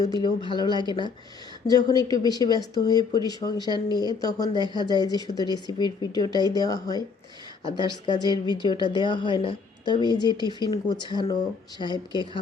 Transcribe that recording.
দিলেও ভালো লাগে না। যখন একটু বেশি ব্যস্ত হয়ে পড়ি সংসার নিয়ে, তখন দেখা যায় যে শুধু রেসিপির ভিডিওটাই দেওয়া হয়, আদার্স কাজের ভিডিওটা দেওয়া হয় না। তবে এই যে টিফিন গোছানো, সাহেবকে।